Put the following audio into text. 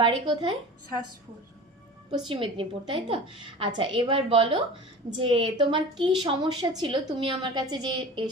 বাড়ি কোথায়? শাসপুর, পশ্চিম মেদিনীপুর, তাই তো? আচ্ছা, এবার বলো যে তোমার কি সমস্যা ছিল, তুমি আমার কাছে যে